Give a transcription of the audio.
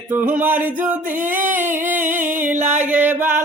তোমার যদি লাগে।